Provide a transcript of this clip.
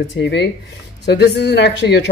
The TV. So this isn't actually your